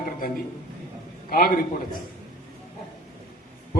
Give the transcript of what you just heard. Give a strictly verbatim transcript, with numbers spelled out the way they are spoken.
అంటారు దాన్ని, CAG report వచ్చింది.